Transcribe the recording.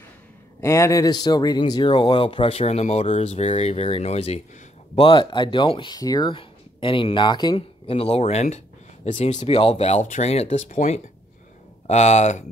And it is still reading zero oil pressure and the motor is very, very noisy. But I don't hear any knocking in the lower end. It seems to be all valve train at this point.